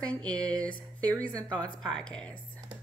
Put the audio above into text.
Thing is Theories and Thoughts Podcast.